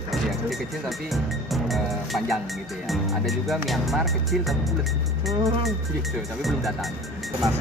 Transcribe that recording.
Ya, kecil-kecil tapi panjang gitu ya. Ada juga Myanmar kecil tapi bulat. Gitu, tapi belum datang.